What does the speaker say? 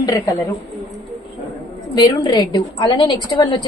Colour maroon red. అలానే next one.